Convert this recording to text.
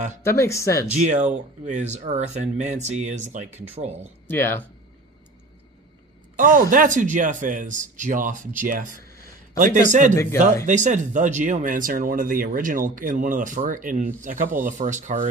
That makes sense. Geo is Earth and Mancy is like control. Yeah. Oh, that's who Jeff is. Jeff. Like they said, the Geomancer in one of the original, in one of the first, in a couple of the first cards.